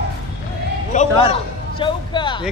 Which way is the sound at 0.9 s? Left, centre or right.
Left.